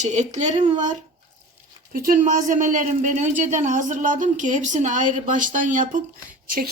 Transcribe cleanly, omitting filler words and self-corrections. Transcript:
Etlerim var. Bütün malzemelerim ben önceden hazırladım ki hepsini ayrı baştan yapıp.